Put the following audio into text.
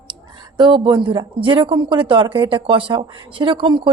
তো বন্ধুরা, যেরকম করে তরকারিটা কষাও সেরকম করে।